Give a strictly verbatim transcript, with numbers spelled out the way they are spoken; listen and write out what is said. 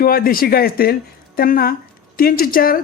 किंवा देशी गाय असतील त्यांना तीन ते चार.